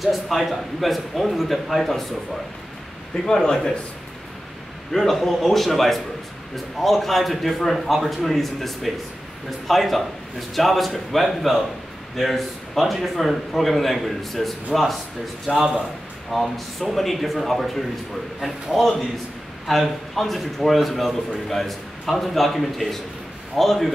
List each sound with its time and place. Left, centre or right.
0.0 s speech: centre
3.3 s a man's voice: centre
5.1 s speech: centre
15.5 s speech: centre
16.3 s speech: centre